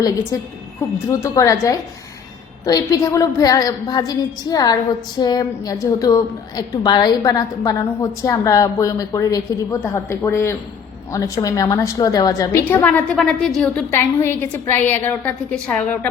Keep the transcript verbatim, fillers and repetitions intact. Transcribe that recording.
লেগেছে, খুব দ্রুত করা যায়। তো এই পিঠাগুলো ভাজি নিচ্ছি। আর হচ্ছে যেহেতু একটু বাড়াই বানা বানানো হচ্ছে, আমরা বয়মে করে রেখে দিব, তাহাতে করে অনেক সময় মেহমান আসলেও দেওয়া যাবে। পিঠা বানাতে বানাতে যেহেতু টাইম হয়ে গেছে প্রায় এগারোটা থেকে সাড়ে এগারোটা।